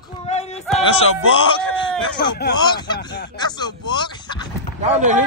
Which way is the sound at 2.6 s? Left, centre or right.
Centre.